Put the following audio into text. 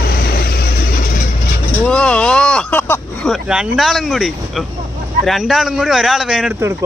ഓ, രണ്ടാളും കൂടി ഒരാളെ വേനെടുത്ത് കൊടുക്കും.